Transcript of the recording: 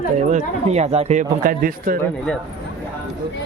हे बघ, हे पण काय दिसतं रे.